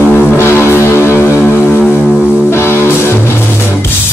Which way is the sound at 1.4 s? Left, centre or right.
Left.